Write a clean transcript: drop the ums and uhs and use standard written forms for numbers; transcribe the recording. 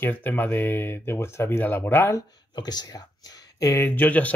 tema de vuestra vida laboral, lo que sea. Yo ya